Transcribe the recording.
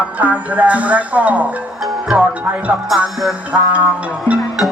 การแสดงและก็ ปลอดภัยกับการเดินทาง